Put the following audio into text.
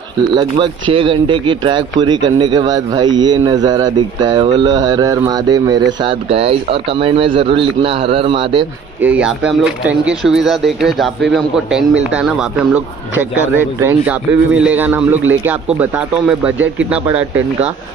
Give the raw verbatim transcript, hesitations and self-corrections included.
लगभग छः घंटे की ट्रैक पूरी करने के बाद भाई ये नज़ारा दिखता है। बोलो हर हर महादेव मेरे साथ गाइस, और कमेंट में ज़रूर लिखना हर हर महादेव। ये यहाँ पे हम लोग टेंट की सुविधा देख रहे हैं, जहाँ पे भी हमको टेंट मिलता है ना वहाँ पे हम लोग चेक कर रहे हैं। टेंट जहाँ पे भी मिलेगा ना हम लोग लेके आपको बताता हूँ मैं बजट कितना पड़ा टेंट का।